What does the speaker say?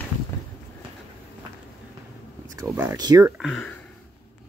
Let's go back here.